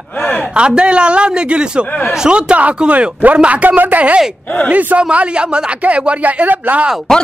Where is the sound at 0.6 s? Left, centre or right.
Right.